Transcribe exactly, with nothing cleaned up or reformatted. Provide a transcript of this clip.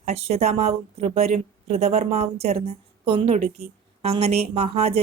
അശ്വത്ഥാമാവും കൃപരും കൃതവർമാവും ചേർന്ന് കൊന്നൊടുക്കി. അങ്ങനെ മഹാജ.